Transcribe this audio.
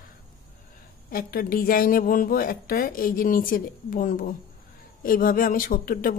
একটা ডিজাইনে বুনবো, একটা এই যে নিচে বুনবো। এইভাবে আমি 70টা।